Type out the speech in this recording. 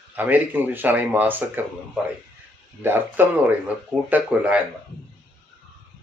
American ഇംഗ്ലീഷാണെങ്കിൽ മാസക്കർ എന്നും പറയും. ഇതിന്റെ അർത്ഥം എന്ന് പറയുന്നത് കൂട്ടക്കൊല എന്നാണ്.